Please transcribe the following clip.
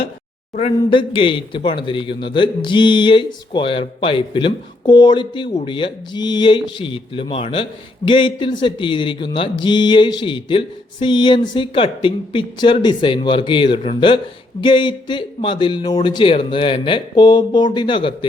Front gate പണിതിരിക്കുന്നത് GI square പൈപ്പിലും quality കൂടിയ GI ഷീറ്റിലുമാണ്. ഗേറ്റിൽ set ചെയ്തിരിക്കുന്ന GI ഷീറ്റിൽ CNC cutting picture design work ചെയ്തിട്ടുണ്ട്. ഗേറ്റ് മതിലിനോട് ചേർന്ന് തന്നെ കോമ്പൗണ്ടിനകത്ത്.